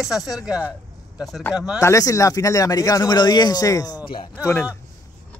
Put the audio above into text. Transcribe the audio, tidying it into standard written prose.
Acerca, te acercás más. Tal vez en la final del americano número 10 llegues. Claro. No, Ponele.